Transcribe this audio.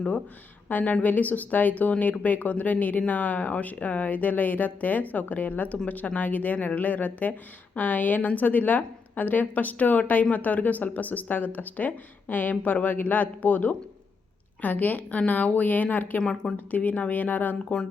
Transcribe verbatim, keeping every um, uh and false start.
ನಡುವೆಲಿ ಸುಸ್ತಾಯಿತು, ನೀರು ಬೇಕು ಅಂದರೆ ನೀರಿನ ಅವಶ್ಯ ಇದೆಲ್ಲ ಇರುತ್ತೆ, ಸೌಕರ್ಯ ಎಲ್ಲ ತುಂಬ ಚೆನ್ನಾಗಿದೆ, ನೆರಳು ಇರುತ್ತೆ, ಏನು ಅನ್ಸೋದಿಲ್ಲ. ಆದರೆ ಫಸ್ಟು ಟೈಮ್ ಹತ್ತೋರಿಗೆ ಸ್ವಲ್ಪ ಸುಸ್ತಾಗುತ್ತಷ್ಟೇ, ಏನು ಪರವಾಗಿಲ್ಲ, ಹತ್ಬೋದು. ಹಾಗೆ ನಾವು ಏನು ಹರಕೆ ಮಾಡ್ಕೊಂಡಿರ್ತೀವಿ, ನಾವು ಏನಾರು ಅಂದ್ಕೊಂಡು.